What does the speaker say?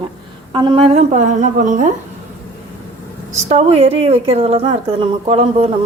அந்த மாதிரி தான் என்ன பண்ணுங்கள், ஸ்டவ் எரிய வைக்கிறதுல தான் இருக்குது நம்ம குழம்பு. நம்ம.